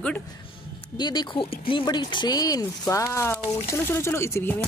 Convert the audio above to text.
Good. ये देखो इतनी बड़ी ट्रेन, वाओ। चलो चलो चलो इसे भी हम।